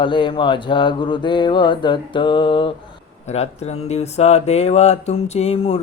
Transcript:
आले माझ्या गुरुदेव दत्त. रात्रंदिवसा देवा तुमची.